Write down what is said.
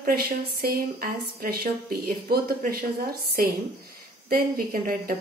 Pressure same as pressure P. If both the pressures are same, then we can write.